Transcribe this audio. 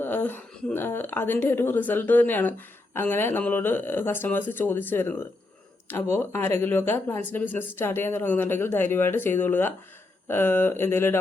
അതിന്റെ ഒരു റിസൾട്ട് തന്നെയാണ് അങ്ങനെ നമ്മളോട് കസ്റ്റമേഴ്സ് ചോദിച്ചു വരുന്നത്. അപ്പോൾ ആരെങ്കിലുമൊക്കെ പ്ലാന്റ്സിന്റെ ബിസിനസ് സ്റ്റാർട്ട് ചെയ്യാൻ തുടങ്ങുന്നുണ്ടെങ്കിൽ ധൈര്യമായിട്ട് ചെയ്തോളുക. എന്തെങ്കിലും.